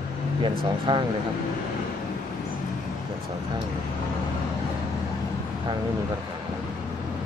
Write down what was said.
เปลี่ยนสองข้างเลยครับ เปลี่ยนสองข้างเลย ข้างนี้มีปัญหา